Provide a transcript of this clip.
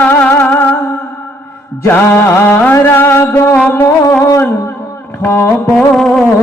যার আগমন খবর।